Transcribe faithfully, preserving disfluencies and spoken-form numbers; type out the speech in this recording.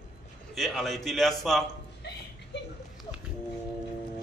E ala i teliya sa.